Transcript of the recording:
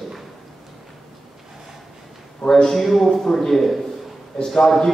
For as you forgive, as God gives